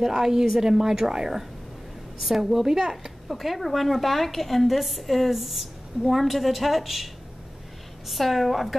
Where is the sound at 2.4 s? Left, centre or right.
Centre.